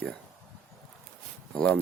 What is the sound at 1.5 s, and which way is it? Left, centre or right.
Speech, centre.